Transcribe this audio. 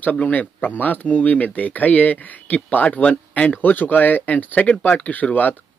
सब लोग ने ब्रह्मास्त्र मूवी में देखा ही है कि पार्ट 1 एंड हो चुका है and second part की शुरुआत।